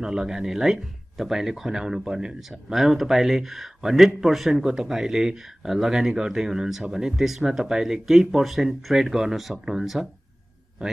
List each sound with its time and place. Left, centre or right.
0.0 s a man's voice: centre